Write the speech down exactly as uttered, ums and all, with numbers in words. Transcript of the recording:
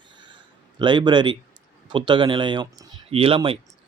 Library புத்தக நிலையம். இளமை.